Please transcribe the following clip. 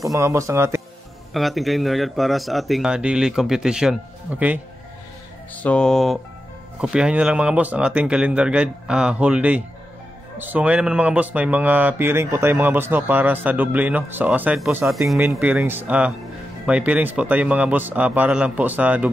Po mga boss ang ating calendar guide para sa ating daily computation. Okay? So, kopyahin nyo lang mga boss ang ating calendar guide whole day. So ngayon naman mga boss, may mga pairing po tayo mga boss no para sa doble no. So aside po sa ating main pairings, may pairings po tayo mga boss para lang po sa doble.